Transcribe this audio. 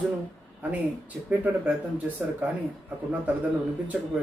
అని చెప్పేటువంటి ప్రయత్నం చేస్తారు. కానీ అక్కడున్న తల్లిదండ్రులు వినిపించకపోయే.